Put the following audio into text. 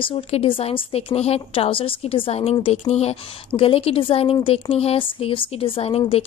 Suit के designs देखने हैं, ट्राउज़र्स की डिज़ाइनिंग देखनी है, गले की डिज़ाइनिंग देखनी है, स्लीव्स की डिज़ाइनिंग देखनी।